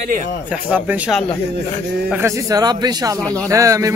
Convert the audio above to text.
Teḥfeḍ Ṛebbi, ncallah. Ad xas isahel Ṛebbi, ncallah. Amin.